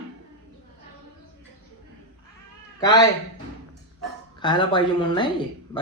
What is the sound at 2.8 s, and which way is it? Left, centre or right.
Speech, centre.